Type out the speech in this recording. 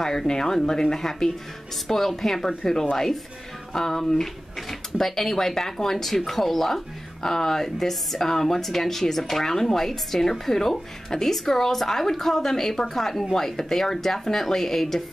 Retired now and living the happy, spoiled, pampered poodle life. But anyway, back on to Cola. Once again, she is a brown and white standard poodle. Now these girls, I would call them apricot and white, but they are definitely a